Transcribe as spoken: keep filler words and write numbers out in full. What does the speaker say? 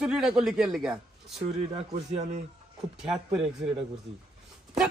চুরিটা করলি কে লিগা? চুরিটা করছি আমি খুব ঠ্যাক করে চুরিটা করছি।